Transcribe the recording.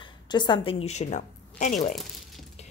Just something you should know. Anyway.